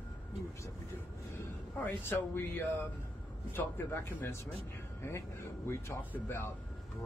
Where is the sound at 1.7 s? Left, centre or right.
Left.